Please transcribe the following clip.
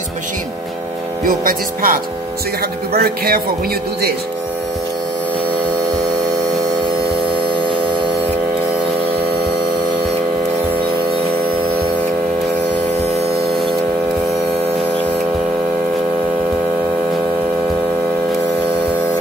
Machine, you buy this part, so you have to be very careful when you do this.